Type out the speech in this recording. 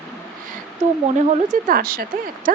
তো মনে হলো যে তার সাথে একটা।